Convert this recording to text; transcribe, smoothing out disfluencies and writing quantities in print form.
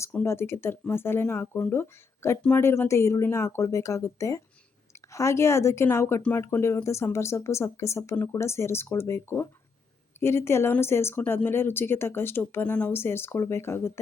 ಅದಕ್ಕೆ ಮಸಾಲೆನ ಹಾಕ್ಕೊಂಡು ಕಟ್ ಮಾಡಿರುವಂಥ ಈರುಳ್ಳಿನ ಹಾಕ್ಕೊಳ್ಬೇಕಾಗುತ್ತೆ. ಹಾಗೆ ಅದಕ್ಕೆ ನಾವು ಕಟ್ ಮಾಡ್ಕೊಂಡಿರುವಂಥ ಸಾಂಬಾರು ಸೊಪ್ಪು, ಸಬ್ಬಸಿಗೆ ಸೊಪ್ಪನ್ನು ಕೂಡ ಸೇರಿಸ್ಕೊಳ್ಬೇಕು. ಈ ರೀತಿ ಎಲ್ಲವನ್ನು ಸೇರಿಸ್ಕೊಂಡಾದ್ಮೇಲೆ ರುಚಿಗೆ ತಕ್ಕಷ್ಟು ಉಪ್ಪನ್ನು ನಾವು ಸೇರಿಸ್ಕೊಳ್ಬೇಕಾಗುತ್ತೆ.